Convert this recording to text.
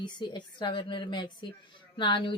Extra വരുന്ന ഒരു maxi. 400.